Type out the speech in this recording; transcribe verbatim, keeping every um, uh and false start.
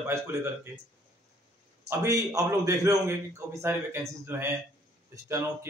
बाईस को लेकर के। अभी आप लोग देख रहे होंगे कि काफ़ी सारी वैकेंसीज जो हैं स्टेनो की।